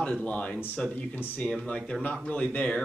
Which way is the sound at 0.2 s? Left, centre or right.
Left.